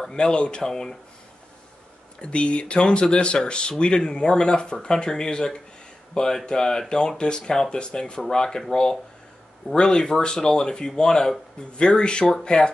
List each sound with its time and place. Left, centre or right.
0.1 s speech: left
2.1 s speech: left